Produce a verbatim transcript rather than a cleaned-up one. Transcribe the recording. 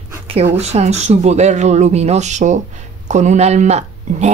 Que usan su poder luminoso con un alma.